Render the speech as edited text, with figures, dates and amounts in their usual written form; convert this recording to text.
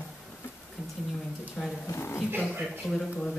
Continuing to try to keep up with political events.